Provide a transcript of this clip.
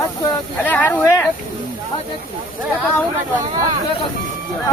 અરે હારું હે.